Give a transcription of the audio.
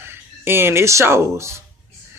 And it shows.